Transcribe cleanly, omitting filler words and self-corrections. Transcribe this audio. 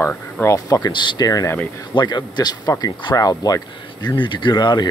Are all fucking staring at me. Like this fucking crowd, like, you need to get out of here.